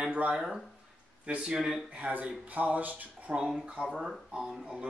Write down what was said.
Dryer. This unit has a polished chrome cover on aluminum.